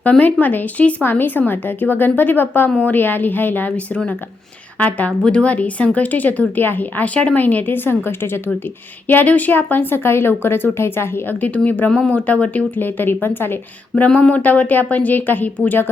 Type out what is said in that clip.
कमेंटमध्ये श्री स्वामी समर्थ किंवा गणपती बाप्पा मोरया लिहायला विसरू नका. आता बुधवारी संकष्टी चतुर्थी आहे. आषाढ महिन्यातील संकष्ट चतुर्थी. या दिवशी आपण सकाळी लवकरच उठायचं आहे. अगदी तुम्ही ब्रह्ममुहूर्तावरती उठले तरी पण चालेल. ब्रह्ममुहूर्तावरती आपण जे काही पूजा